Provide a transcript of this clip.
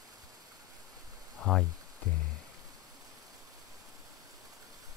吐いて。